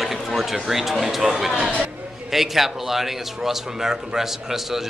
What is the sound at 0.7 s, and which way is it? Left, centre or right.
A man's voice, centre.